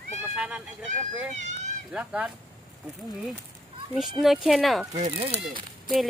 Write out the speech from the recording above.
Pemesanan egrek MP silakan hubungi Misno Channel. Bene. Bele.